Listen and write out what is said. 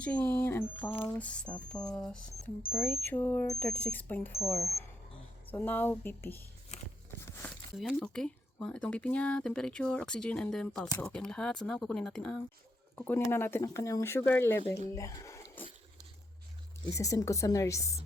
Oxygen and pulse. Tapos, temperature, 36.4. So, now, BP. So, yan, okay. Itong BP niya, temperature, oxygen, and then pulse. So, okay ang lahat. So, now, kukunin na natin ang kanyang sugar level. Isesend ko sa nurse.